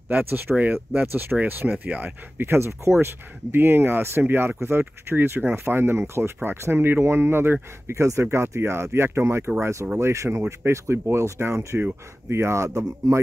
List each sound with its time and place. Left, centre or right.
0.1 s speech: right
2.3 s speech: right
7.8 s speech: right
9.6 s speech: right